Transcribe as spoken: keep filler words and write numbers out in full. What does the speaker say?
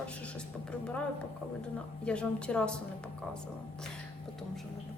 Ще щось поприбираю, поки вийду на. Я ж вам терасу не показувала. Потім вже ладно.